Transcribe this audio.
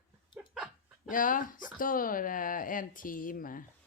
Ja, står det en time.